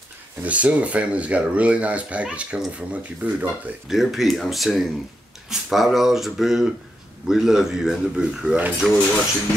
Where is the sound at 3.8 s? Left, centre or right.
Centre.